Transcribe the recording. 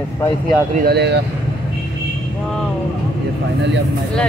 Spicy आखिरी डालेगा। ये फाइनली अब।